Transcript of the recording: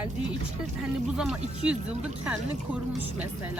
Geldiği için hani bu zaman 200 yıldır kendini korumuş mesela.